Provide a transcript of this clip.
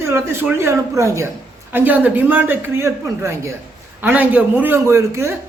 எல்லாத்தையும் சொல்லி அனுப்புகிறாங்க. அங்கே அந்த டிமாண்டை கிரியேட் பண்ணுறாங்க. ஆனால் இங்கே முருகன் கோயிலுக்கு